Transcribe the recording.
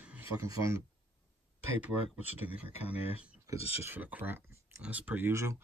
If I can find the paperwork, which I don't think I can here, because it's just full of crap. That's pretty usual.